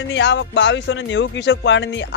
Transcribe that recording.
આવક 2290 ક્યુસેક પાણીની.